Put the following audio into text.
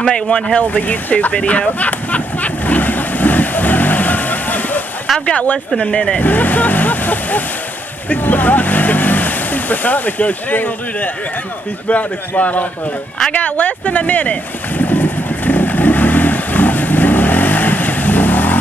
Make one hell of a YouTube video. I've got less than a minute. He's about to go straight. Ain't gonna do that. He's about to slide off of it. I got less than a minute.